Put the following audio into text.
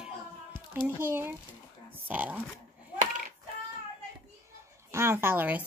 in here. So I don't follow recipes.